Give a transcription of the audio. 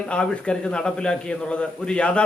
ആവിഷ്കരിച്ച് നടപ്പിലാക്കി എന്നുള്ളത് ഒരു.